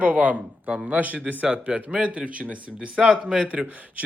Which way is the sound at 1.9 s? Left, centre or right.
Right.